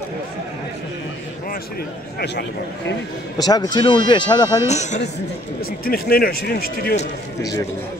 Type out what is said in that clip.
شحال قلت لهم البيع؟ شحال اخالي؟ سنتين 22 مشتي ديالو. يجيب الله.